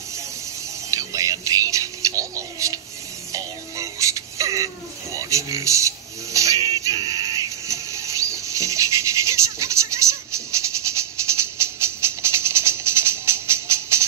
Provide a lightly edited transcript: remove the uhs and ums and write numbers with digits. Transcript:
Too bad, Pete. Almost. Almost. Watch this. Here, sir. Coming, sir. Yes, sir.